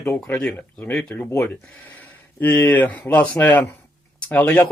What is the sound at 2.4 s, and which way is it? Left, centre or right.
Speech, left.